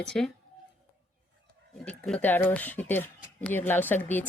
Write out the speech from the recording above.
আছে। দিকগুলোতে আরও শীতের যে লাল শাক দিয়েছি।